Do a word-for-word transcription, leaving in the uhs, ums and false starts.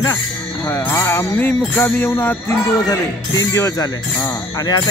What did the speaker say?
ना? हा, आम्ही मुक्कामी येऊन आज तीन दिवस झाले. तीन दिवस झाले. हा. आणि आता.